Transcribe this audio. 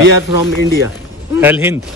We are from India. El Hind.